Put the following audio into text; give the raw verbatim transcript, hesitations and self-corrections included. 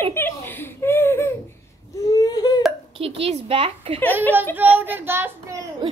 Kiki's back. This was so disgusting.